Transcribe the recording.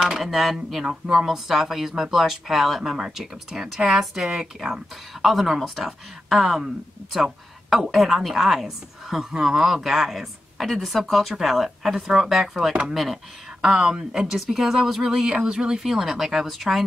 And then, you know, normal stuff. I use my blush palette, my Marc Jacobs Tantastic, all the normal stuff. Oh, and on the eyes. Oh, guys. I did the Subculture palette. I had to throw it back for like a minute. And just because I was really feeling it. Like I was trying